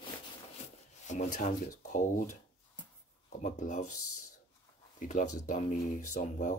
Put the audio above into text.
And when times gets cold, got my gloves. The gloves has done me some well.